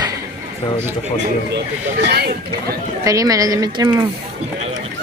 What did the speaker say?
Περίμενε, Δημήτρη μου.